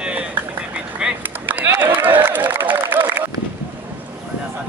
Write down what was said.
In the pitch, okay?